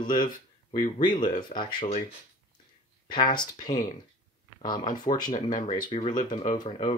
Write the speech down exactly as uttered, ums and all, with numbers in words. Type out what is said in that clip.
Live, we relive, actually, past pain, um, unfortunate memories. We relive them over and over.